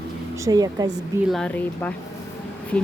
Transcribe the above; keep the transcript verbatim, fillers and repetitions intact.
Ще якась біла риба.